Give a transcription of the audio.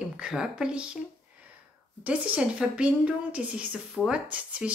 Im Körperlichen. Und das ist eine Verbindung, die sich sofort zwischen